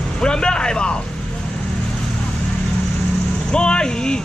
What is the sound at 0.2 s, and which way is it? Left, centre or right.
Vehicle, centre.